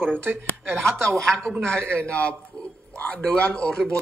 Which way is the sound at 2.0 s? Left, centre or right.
Left.